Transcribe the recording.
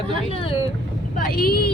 बाई.